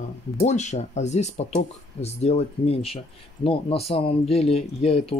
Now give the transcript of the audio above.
больше, а здесь поток сделать меньше. Но на самом деле я это